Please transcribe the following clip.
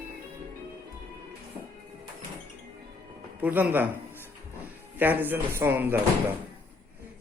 Buradan da dəhlizin də sonunda burada.